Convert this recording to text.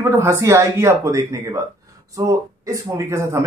मतलब हंसी आएगी आपको देखने के बाद। सो इस मूवी के साथ हमें।